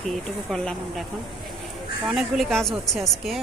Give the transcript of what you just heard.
এটুকু করলাম আমরা এখন। অনেকগুলি কাজ হচ্ছে আজকে।